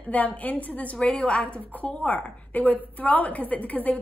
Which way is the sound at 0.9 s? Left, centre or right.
Left.